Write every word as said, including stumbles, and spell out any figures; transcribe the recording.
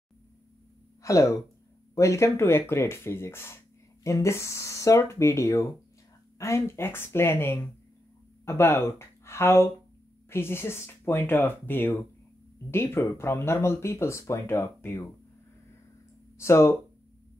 Hello, welcome to Accurate Physics. In this short video, I am explaining about how physicist point of view differ from normal people's point of view. So,